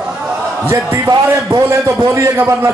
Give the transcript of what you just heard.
ये दीवारें बोले तो बोलिएगा, वरना।